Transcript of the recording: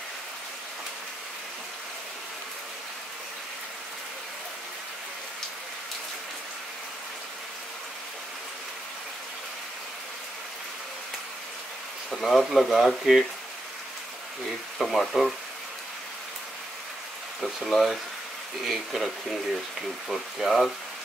सलाद लगा के एक टमाटर का स्लाइस एक रखेंगे इसके ऊपर प्याज।